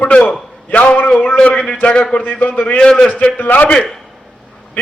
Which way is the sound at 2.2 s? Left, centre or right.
Left.